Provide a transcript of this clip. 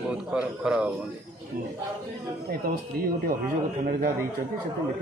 ବହୁତ ଖରାପ ଭାବନ୍ତି। ନାଇଁ, ତମ ସ୍ତ୍ରୀ ଗୋଟେ ଅଭିଯୋଗ ଥାନାରେ ଯାହା ଦେଇଛନ୍ତି, ସେଥିରେ।